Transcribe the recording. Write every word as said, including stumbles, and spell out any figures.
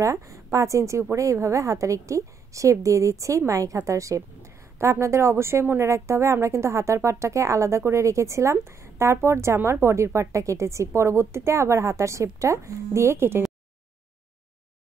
পাঁচ ইঞ্চি উপরে এইভাবে হাতার একটি শেপ দিয়ে দিচ্ছি, মাইক হাতার শেপ। তো আপনাদের অবশ্যই মনে রাখতে হবে, আমরা কিন্তু হাতার পাটটাকে আলাদা করে রেখেছিলাম, তারপর জামার বডির পাটটা কেটেছি, পরবর্তীতে আবার হাতার শেপটা দিয়ে কেটে।